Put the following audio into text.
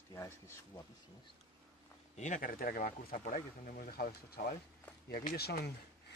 Hostia, es que es guapísimo esto. Y hay una carretera que va a cruzar por ahí, que es donde hemos dejado a estos chavales. Y aquellos son.